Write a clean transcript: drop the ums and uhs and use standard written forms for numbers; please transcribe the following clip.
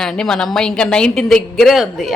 అండి. మన అమ్మాయి ఇంకా 19 దగ్గరే ఉంది.